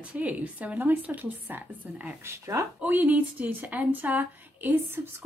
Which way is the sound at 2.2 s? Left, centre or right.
Right.